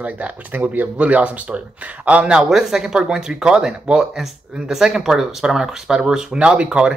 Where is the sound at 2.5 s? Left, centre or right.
Centre.